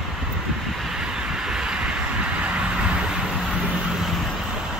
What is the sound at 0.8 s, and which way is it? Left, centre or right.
Vehicle, centre.